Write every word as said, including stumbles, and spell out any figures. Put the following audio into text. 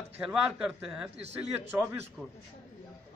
खिलवाड़ करते हैं, तो इसीलिए चौबीस को।